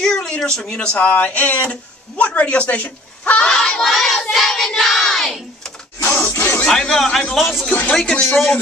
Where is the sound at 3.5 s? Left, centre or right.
Centre.